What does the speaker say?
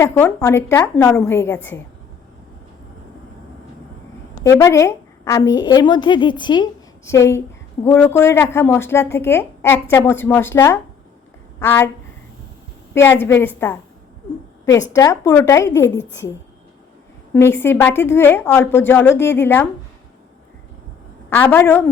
এখন অনেকটা নরম হয়ে গেছে। এবারে আমি এর মধ্যে দিচ্ছি সেই গুঁড়ো করে রাখা মশলা থেকে 1 চামচ মশলা আর পেঁয়াজ বেরেস্তা পেস্টটা পুরোটাই দিয়ে দিচ্ছি। মিক্সির বাটি ধুয়ে অল্প জলও দিয়ে দিলাম। আবারও।